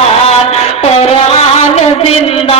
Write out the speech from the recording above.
कुरान जिंदा।